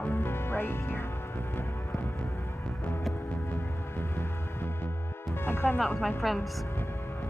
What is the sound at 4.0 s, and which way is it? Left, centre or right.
Music, left.